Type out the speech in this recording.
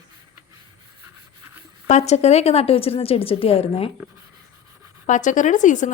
പച്ചക്കറിയൊക്കെ നട്ടുവെച്ചിരുന്ന ചെടിച്ചട്ടിയായിരുന്നേ. പച്ചക്കറിയുടെ സീസൺ.